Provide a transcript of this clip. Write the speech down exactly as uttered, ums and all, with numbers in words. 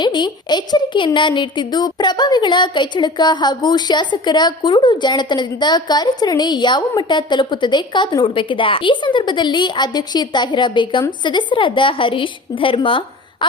ನೀಡಿ ಎಚ್ಚರಿಕೆಯನ್ನ ನೀಡುತ್ತಿದ್ದು, ಪ್ರಭಾವಿಗಳ ಕೈಚಳಕ ಹಾಗೂ ಶಾಸಕರ ಕುರುಡು ಜಾಣತನದಿಂದ ಕಾರ್ಯಾಚರಣೆ ಯಾವ ಮಟ್ಟ ತಲುಪುತ್ತದೆ ಕಾದು ನೋಡಬೇಕಿದೆ. ಈ ಸಂದರ್ಭದಲ್ಲಿ ಅಧ್ಯಕ್ಷೆ ತಾಹಿರಾ ಬೇಗಂ, ಸದಸ್ಯರಾದ ಹರೀಶ್, ಧರ್ಮ.